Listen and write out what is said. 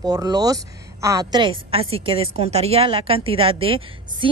Por los 3. Así que descontaría la cantidad de